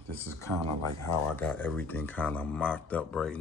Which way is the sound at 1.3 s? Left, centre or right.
Centre.